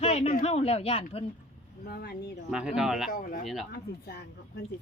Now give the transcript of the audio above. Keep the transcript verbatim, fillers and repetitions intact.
ค่ายน้ำเฮาแล้วย่านเพิ่น บ่วันนี้ดอก มาคือเก่าละนี่ดอก เฮาสิสร้างเพิ่นสิ